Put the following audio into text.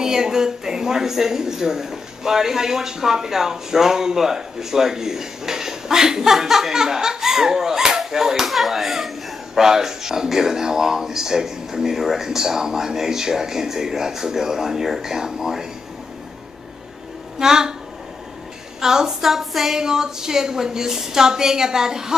Be a good thing. Marty said he was doing it. Marty, how you want your coffee, doll? Strong and black, just like you. French came back. Dora Kelly Lane. Prize. Given how long it's taken for me to reconcile my nature, I can't figure I'd forgo it on your account, Marty. Huh? I'll stop saying old shit when you stop being a bad.